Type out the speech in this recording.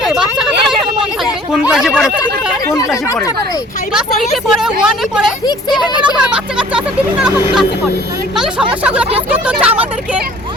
বাচ্চা কাচ্চারা এখানে মন থাকবে। কোন ক্লাসে পড়ে? কোন ক্লাসে পড়ে? ক্লাস 8-এ পড়ে, 1-এ পড়ে, বিভিন্ন রকমের বাচ্চা কাচ্চা আছে, বিভিন্ন রকম ক্লাসে পড়ে। তাহলে সমস্যাগুলো ফেস করতে হচ্ছে আমাদেরকে।